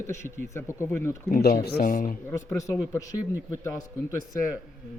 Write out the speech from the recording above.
Витащить її, це боковину відкручує, Да, все надо. Розпресовуй подшипник, витаскує. Ну, тобто це.